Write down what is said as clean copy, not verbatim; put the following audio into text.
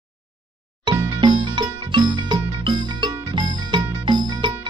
(no speech)